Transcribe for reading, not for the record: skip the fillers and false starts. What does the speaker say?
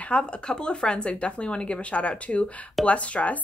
I have a couple of friends I definitely want to give a shout out to. Blessed Dress.